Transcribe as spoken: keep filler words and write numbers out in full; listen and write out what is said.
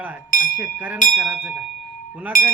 आहे. आणि शेतकऱ्यानं करायचं काय? पुन्हा?